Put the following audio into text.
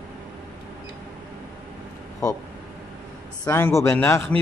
خب سنگ رو به نخ.